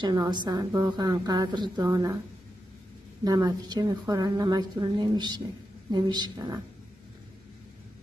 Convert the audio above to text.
شناسن، واقعا قدر دانن. نمکی که می‌خورن نمکدون رو نمیشکنن.